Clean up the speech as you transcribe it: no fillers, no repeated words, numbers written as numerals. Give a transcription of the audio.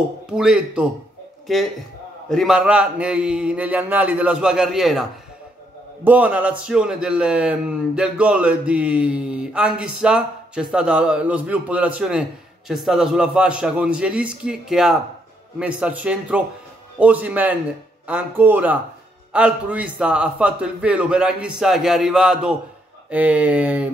Puletto che rimarrà negli annali della sua carriera. Buona l'azione del gol di Anguissa, c'è stato lo sviluppo dell'azione, c'è stata sulla fascia con Zielinski che ha messo al centro Osimhen, ancora altruista, ha fatto il velo per Anguissa che è arrivato.